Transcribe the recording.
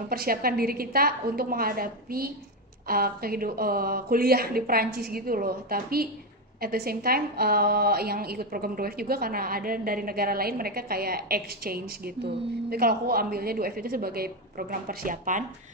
Mempersiapkan diri kita untuk menghadapi kuliah di Prancis gitu loh. Tapi at the same time yang ikut program 2F juga karena ada dari negara lain, mereka kayak exchange gitu. Tapi kalau aku ambilnya 2F itu sebagai program persiapan.